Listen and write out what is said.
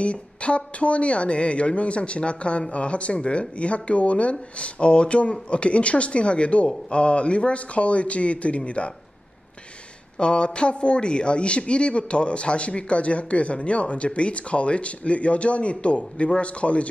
이 top 20 안에 10명 이상 진학한 학생들, 이 학교는 좀 이렇게 interesting하게도 liberal college들입니다. Top 40, 21위부터 40위까지 학교에서는요, 이제 Bates College, 여전히 또 liberal college.